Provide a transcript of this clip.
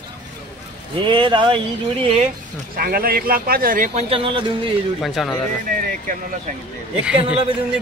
हे दादा, ही जोडी आहे, सांगायला 1,05,000 आहे, 95ला देऊन दे ही जोडी. 55,000. नाही रे, 91ला सांगितले. 91ला बी देऊन दे.